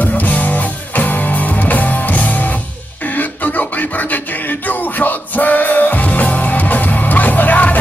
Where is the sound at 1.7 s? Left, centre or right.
Left.